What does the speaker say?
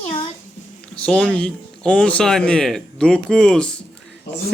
Son 10 saniye. 9.